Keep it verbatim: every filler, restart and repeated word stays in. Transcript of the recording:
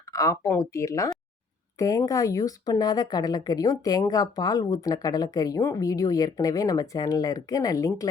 ஆப்பம் ஊற்றிடலாம். தேங்காய் யூஸ் பண்ணாத கடலைக்கறியும் தேங்காய் பால் ஊற்றின கடலைக்கறியும் வீடியோ ஏற்கனவே நம்ம சேனலில் இருக்குது. நான் லிங்க்கில்.